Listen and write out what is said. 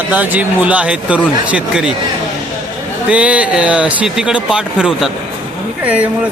आता जी मुलं आहेत, तरुण शेतकरी, ते शेतीकडे पाठ फिरवतात. काय याच्यामुळे.